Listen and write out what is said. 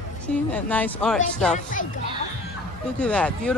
See that nice art stuff. Look at that. Beautiful.